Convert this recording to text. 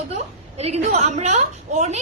তো এটা কিন্তু আমরা অনেক।